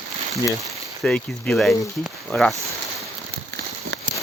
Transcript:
Ні, це якийсь біленький. Раз.